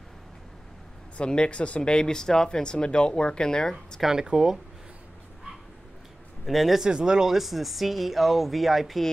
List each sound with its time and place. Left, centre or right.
1.1 s speech: centre
4.0 s speech: centre
6.4 s speech: centre
6.8 s speech: centre